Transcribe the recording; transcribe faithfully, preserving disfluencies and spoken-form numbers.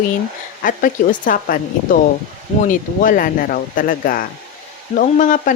At pakiusapan ito, ngunit wala na raw talaga. Noong mga